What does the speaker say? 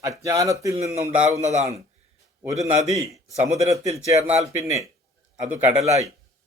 അജ്ഞാനത്തിൽ നിന്നുണ്ടാകുന്നതാണ്. ഒരു നദി സമുദ്രത്തിൽ ചേർന്നാൽ പിന്നെ അത് കടലായി.